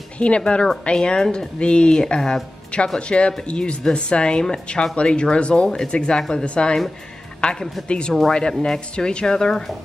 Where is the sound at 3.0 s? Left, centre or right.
Left.